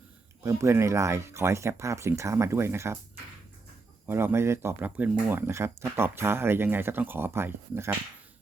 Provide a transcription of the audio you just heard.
เพิ่มเพื่อนในไลน์ขอให้แคปภาพสินค้ามาด้วยนะครับ เพราะเราไม่ได้ตอบรับเพื่อนมั่วนะครับ ถ้าตอบช้าอะไรยังไงก็ต้องขออภัยนะครับ